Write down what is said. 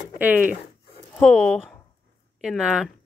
a hole in the